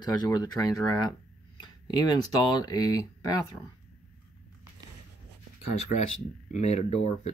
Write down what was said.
Tells you where the trains are at. Even installed a bathroom. Kind of scratched, made a door fit.